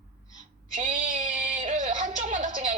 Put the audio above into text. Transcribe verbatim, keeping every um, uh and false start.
귀를 한쪽만 다친 게 아니고.